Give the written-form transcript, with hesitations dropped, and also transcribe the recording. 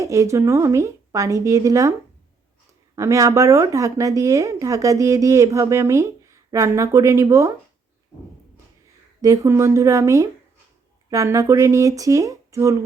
এই জন্য আমি পানি দিয়ে দিলাম। আমি আবারও ঢাকনা দিয়ে ঢাকা দিয়ে দিয়ে এভাবে আমি রান্না করে নিব। দেখুন বন্ধুরা, আমি রান্না করে নিয়েছি। ঝোল।